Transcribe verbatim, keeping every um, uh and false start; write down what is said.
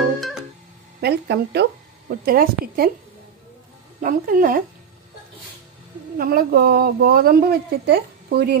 Welcome to Uthara's Kitchen. നമുക്കിന്ന് നമ്മൾ go ഗോതമ്പ് വെച്ചിട്ട് പൂരി.